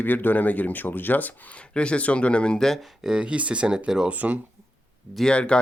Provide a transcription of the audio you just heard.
Bir döneme girmiş olacağız. Resesyon döneminde hisse senetleri olsun, diğer